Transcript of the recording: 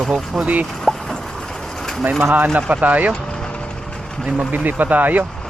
Hopefully may mahanap pa tayo. May mabili pa tayo.